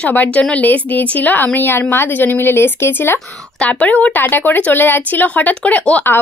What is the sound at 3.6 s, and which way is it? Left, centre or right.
Speech, centre.